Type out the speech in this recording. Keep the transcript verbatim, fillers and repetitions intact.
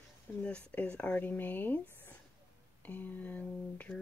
And this is Artie Mays and